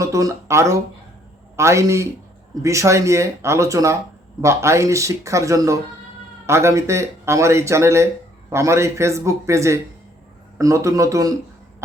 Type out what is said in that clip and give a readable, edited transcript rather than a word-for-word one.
নতুন আরও আইনি বিষয় নিয়ে আলোচনা বা আইনি শিক্ষার জন্য আগামীতে আমার এই চ্যানেলে, আমার এই ফেসবুক পেজে নতুন নতুন।